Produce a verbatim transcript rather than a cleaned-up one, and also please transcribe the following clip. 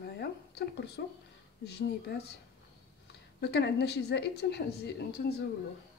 معايا تنقرصوا الجنيبات، لو كان عندنا شي زائد تنزولوه.